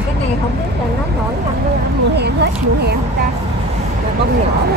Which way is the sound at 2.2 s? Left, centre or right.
Right.